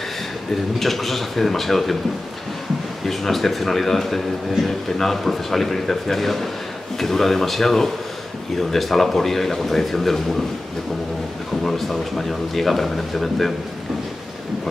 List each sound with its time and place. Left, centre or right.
0.7 s speech: centre
3.1 s speech: centre
11.6 s speech: centre